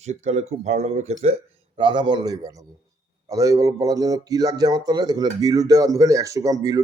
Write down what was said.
শীতকালে খুব ভালো লাগবে খেতে। রাধা বল্লভী বানাবো। রাধা বল্লভী বানানোর জন্য কী লাগছে আমার তাহলে? দেখুন, বিলুটা আমি এখানে 100 গ্রাম বিলুট।